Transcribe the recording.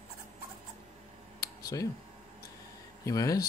So yeah. Anyways,